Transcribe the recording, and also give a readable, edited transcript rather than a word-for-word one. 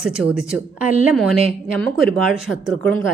ചോദിച്ചു, അല്ല മോനെ, ഞമ്മക്കൊരുപാട് ശത്രുക്കളും.